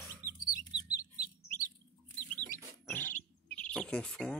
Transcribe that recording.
Estão com fome.